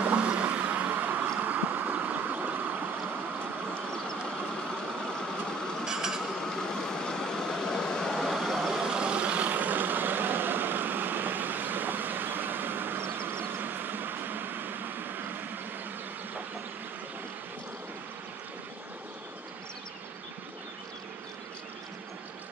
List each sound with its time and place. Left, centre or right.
0.0 s boat: right
1.5 s a sound: right
5.9 s a sound: centre
6.6 s vehicle: centre
8.2 s vehicle: centre
8.7 s vehicle: centre; by 15.4 s right